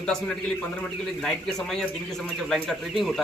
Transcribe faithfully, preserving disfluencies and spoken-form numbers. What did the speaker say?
दस मिनट के लिए, पंद्रह मिनट के लिए, नाइट के समय या दिन के समय जब लाइन का ट्रिपिंग होता है।